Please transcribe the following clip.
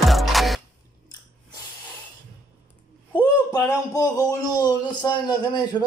Pará un poco, boludo. No saben las ganas de llorar.